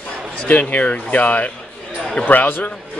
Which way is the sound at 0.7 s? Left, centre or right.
Left.